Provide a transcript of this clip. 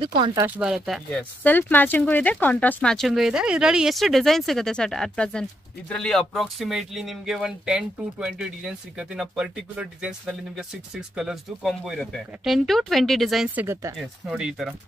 ಇದು ಕಾಂಟ್ರಾಸ್ಟ್ ಬರುತ್ತೆ. Self matching ಇದೆ, ಕಾಂಟ್ರಾಸ್ಟ್ ಮ್ಯಾಚಿಂಗು ಇದೆ. ಇದರಲ್ಲಿ ಎಷ್ಟು ಡಿಸೈನ್ ಸಿಗುತ್ತೆ sir at present? ಇದರಲ್ಲಿ ಅಪ್ರಾಕ್ಸಿಮೇಟ್ಲಿ ನಿಮ್ಗೆ ಒಂದು 10 to 20 design ಸಿಗುತ್ತೆ. ನಾ ಪರ್ಟಿಕ್ಯುಲರ್ ಡಿಸೈನ್ಸ್ ನಲ್ಲಿ ನಿಮ್ಗೆ six six colours combo ಇರುತ್ತೆ. 10 to 20 design ಸಿಗುತ್ತೆ. ಎಸ್, ನೋಡಿ ಈ ತರ.